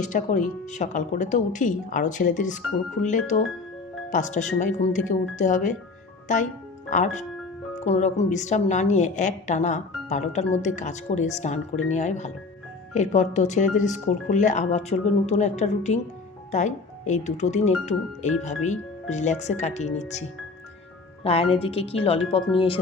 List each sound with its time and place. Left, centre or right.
0.0 s a woman's voice: left
21.2 s a woman's voice: left